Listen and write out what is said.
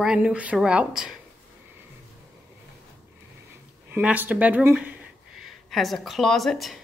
Brand new throughout. Master bedroom has a closet.